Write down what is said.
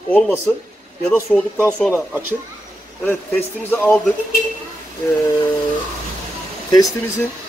Olmasın ya da soğuduktan sonra açın. Evet, testimizi aldık. Testimizin